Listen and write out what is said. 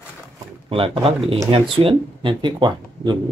Hoặc là các bác bị hen suyễn, hen phế quản dùng.